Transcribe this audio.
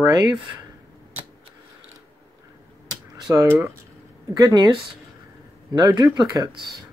Brave. So, good news, no duplicates.